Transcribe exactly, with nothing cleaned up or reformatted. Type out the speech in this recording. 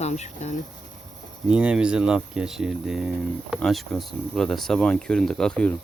Kalmış bir tane. Yine bize laf geçirdin. Aşk olsun. Bu kadar sabahın köründe kalkıyorum.